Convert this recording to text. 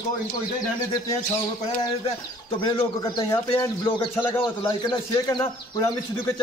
इनको इधर ही रहने देते हैं, छाँव में पड़े रहने देते हैं। तो मेरे लोग को करते हैं यहाँ पे। एंड ब्लॉग अच्छा लगा हो तो लाइक करना, शेयर करना और आमिर सिद्धू के।